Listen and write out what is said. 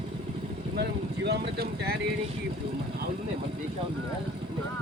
మనం జీవామృతం తయారు చేయడానికి ఇప్పుడు మన ఆవులు ఉన్నాయి, మన దేశ ఆవులు ఉన్నాయా? ఉన్నాయా?